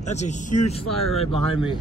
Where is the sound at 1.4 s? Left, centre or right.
Right.